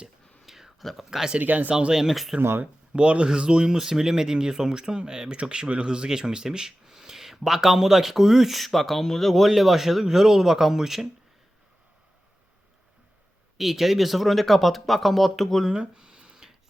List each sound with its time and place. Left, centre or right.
0.4 s whispering: centre
0.8 s speech: centre
1.4 s speech: right
1.7 s speech: centre
2.9 s speech: right
13.6 s speech: centre
15.7 s a sound: centre